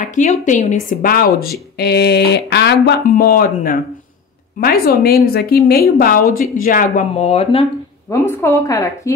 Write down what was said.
Aqui eu tenho nesse balde água morna. Mais ou menos aqui meio balde de água morna. Vamos colocar aqui.